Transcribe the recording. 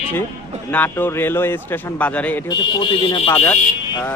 Natore railway station বাজারে। এটি হচ্ছে প্রতিদিনের বাজার।